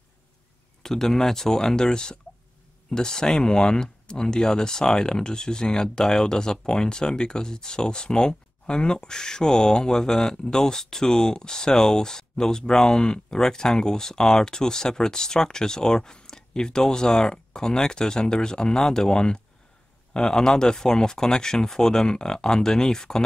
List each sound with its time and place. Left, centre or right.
0.8 s speech: centre